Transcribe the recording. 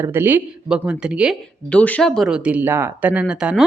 ಸಂದರ್ಭದಲ್ಲಿ ಭಗವಂತನಿಗೆ ದೋಷ ಬರೋದಿಲ್ಲ. ತನ್ನನ್ನು ತಾನು.